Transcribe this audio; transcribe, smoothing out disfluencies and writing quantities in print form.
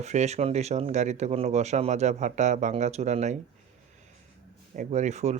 Fresh condition, গাড়িতে কোনো ঘষা মাজা ফাটা ভাঙ্গাচুরা নাই, একবারই ফুল।